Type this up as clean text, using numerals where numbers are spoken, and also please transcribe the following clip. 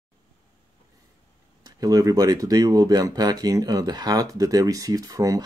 Hello everybody, today we will be unpacking the hat that I received from